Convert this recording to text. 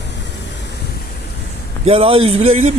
Gel A101'e gidip.